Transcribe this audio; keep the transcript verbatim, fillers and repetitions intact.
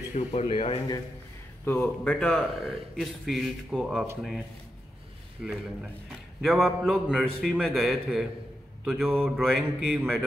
के ऊपर ले आएंगे। तो बेटा, इस फील्ड को आपने ले लेना है। जब आप लोग नर्सरी में गए थे तो जो ड्राइंग की मैडम।